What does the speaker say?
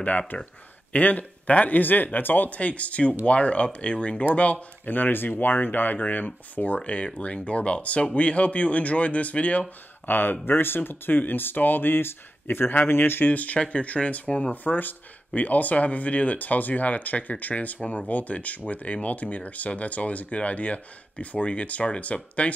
Adapter. And that is it. That's all it takes to wire up a Ring doorbell, and that is the wiring diagram for a Ring doorbell. So we hope you enjoyed this video. Very simple to install these. If you're having issues, check your transformer first. We also have a video that tells you how to check your transformer voltage with a multimeter. So that's always a good idea before you get started. So thanks.